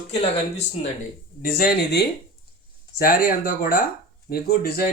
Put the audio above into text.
ఇలా కనిపిస్తుందండి డిజైన్. ఇది శారీ అంతా కూడా మీకు డిజైన్.